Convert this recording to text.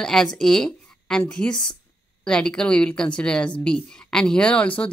As A and this radical we will consider as B, and here also.